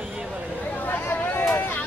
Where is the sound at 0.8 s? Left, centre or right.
Left.